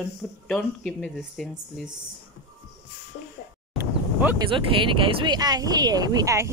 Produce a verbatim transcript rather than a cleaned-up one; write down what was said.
Don't put, don't give me these things, please. Okay, it's okay, guys. We are here. We are here.